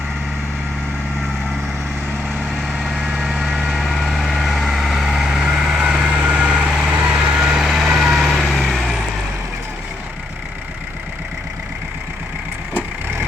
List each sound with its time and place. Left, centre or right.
2.9 s vehicle: centre
3.7 s vehicle: centre